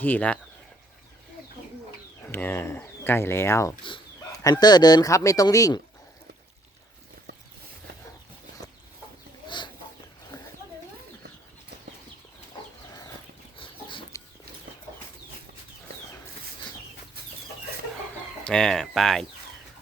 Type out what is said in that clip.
ที่แล้ว ใกล้แล้ว ฮันเตอร์เดินครับไม่ต้องวิ่ง ไป